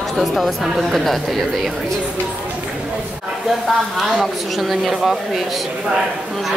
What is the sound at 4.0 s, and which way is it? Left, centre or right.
Speech, centre.